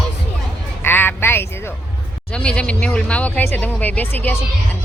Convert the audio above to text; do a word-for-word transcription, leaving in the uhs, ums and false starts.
હા, બાય છે. જો, જમી જમીન મેહુલ માવો ખાય છે, ધમુભાઈ બેસી ગયા છે અને.